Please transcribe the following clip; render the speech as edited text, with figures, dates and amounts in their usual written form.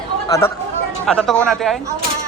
Ada to ko natin ay?